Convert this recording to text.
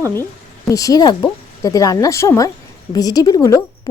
আমি মিশিয়ে রাখবো যাতে রান্নার সময় ভেজিটেবলগুলো।